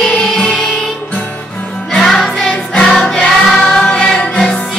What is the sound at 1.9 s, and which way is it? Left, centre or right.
Music, centre.